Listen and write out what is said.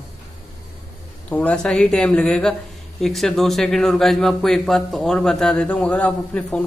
थोड़ा सा ही टाइम लगेगा, 1 से 2 सेकंड। और गाइस मैं आपको एक बात और बता देता हूँ, अगर आप अपने फ़ोन